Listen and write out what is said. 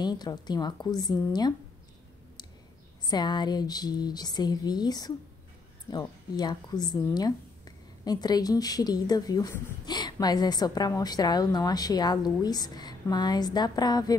Dentro, ó, tem uma cozinha. Essa é a área de serviço, ó, e a cozinha. Entrei de enxerida, viu? Mas é só pra mostrar, eu não achei a luz, mas dá pra ver.